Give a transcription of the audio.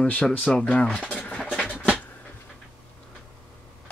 Shut itself down.